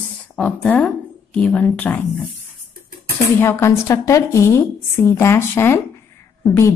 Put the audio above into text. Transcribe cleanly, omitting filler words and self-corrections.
Of the given triangle. So we have constructed A, C dash and B.